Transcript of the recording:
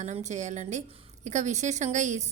చేయాలండి. ఇక విశేషంగా ఈ